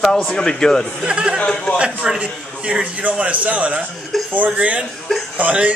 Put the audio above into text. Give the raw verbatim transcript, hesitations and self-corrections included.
Thousand, you'll be good. I'm pretty. You you don't want to sell it, huh? Four grand? Oh, it ain't.